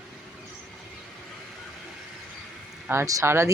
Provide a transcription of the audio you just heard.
আর সারাদিন।